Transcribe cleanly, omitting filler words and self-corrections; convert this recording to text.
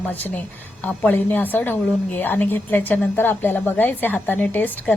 चमचने पळीने असं ढवळून घे आणि घेतल्याच्या नंतर आपल्याला बघायचे, हाताने टेस्ट.